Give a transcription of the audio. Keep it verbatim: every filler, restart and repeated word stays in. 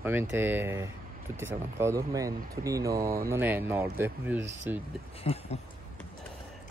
Ovviamente tutti stanno ancora dormendo. Torino non è nord, è proprio sud.